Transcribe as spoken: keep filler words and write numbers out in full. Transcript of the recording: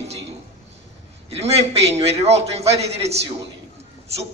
Il mio impegno è rivolto in varie direzioni.